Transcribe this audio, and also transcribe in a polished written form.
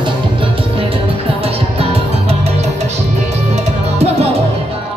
Tô te esperando, cama já tá arrumada, já tô cheia de tesão. Prepara.